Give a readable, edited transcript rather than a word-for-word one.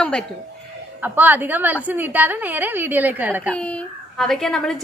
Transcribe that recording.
പറ്റും. അപ്പോൾ അധികം വലിച്ചു നീട്ടാതെ നേരെ വീഡിയോയിലേക്ക് കിടക്കാം. അവയ്ക്ക് നമ്മൾ.